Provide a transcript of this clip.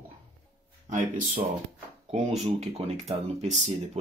Aí, pessoal, com o Juke conectado no PC, depois